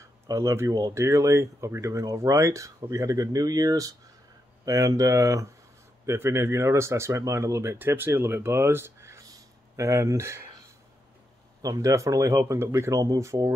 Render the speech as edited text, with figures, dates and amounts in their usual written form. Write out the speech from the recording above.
I love you all dearly. Hope you're doing all right. Hope you had a good New Year's. And if any of you noticed, I spent mine a little bit tipsy, a little bit buzzed. And I'm definitely hoping that we can all move forward.